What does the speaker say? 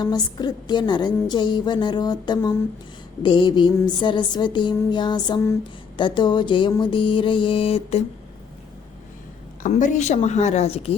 నమస్కృత్య నరం చైవ నరోత్తమం దేవీం సరస్వతీం వ్యాసం తతో జయముదీరయేత్. అంబరీష మహారాజుకి